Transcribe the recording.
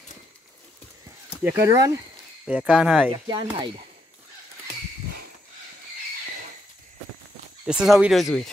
You could run, but you can't hide. You can't hide. This is how we do it.